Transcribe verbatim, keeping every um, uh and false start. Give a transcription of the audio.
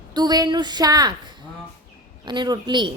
તુવેરનું શાક અને રોટલી.